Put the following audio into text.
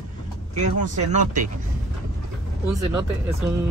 ¿Qué es un cenote? Un cenote es un